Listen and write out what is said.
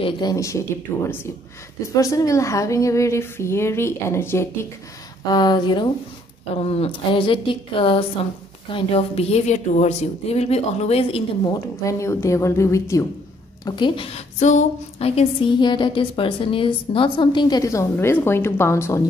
Take the initiative towards you. This person will having a very fiery, energetic, energetic some kind of behavior towards you. They will be always in the mode when they will be with you. Okay, so I can see here that this person is not something that is always going to bounce on.